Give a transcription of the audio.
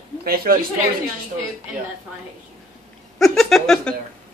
You put everything on YouTube, and that's why I hate you. She stores it there.